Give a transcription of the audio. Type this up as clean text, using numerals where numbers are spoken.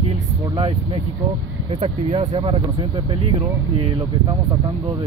Skills for Life México. Esta actividad se llama Reconocimiento de Peligro y lo que estamos tratando de